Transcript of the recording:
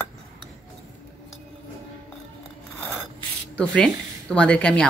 তো ফ্রেন্ড, তোমাদেরকে আমি